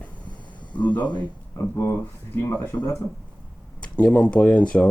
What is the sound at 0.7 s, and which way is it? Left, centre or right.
Speech, left.